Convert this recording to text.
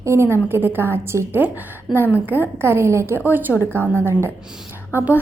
ഇനി നമുക്കിത് കാച്ചിട്ട് നമുക്ക് കറിയിലേക്ക് ഒഴിച്ചു കൊടുക്കാവുന്നതുണ്ട്. അപ്പോൾ